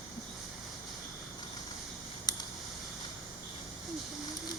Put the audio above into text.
(no speech)